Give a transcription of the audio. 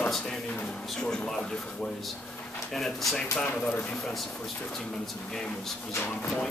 Outstanding, and we scored in a lot of different ways. And at the same time, I thought our defense the first 15 minutes of the game was on point.